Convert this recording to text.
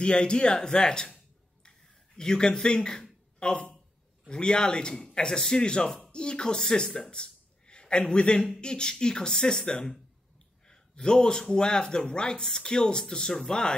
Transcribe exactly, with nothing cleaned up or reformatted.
The idea that you can think of reality as a series of ecosystems, and within each ecosystem, those who have the right skills to survive.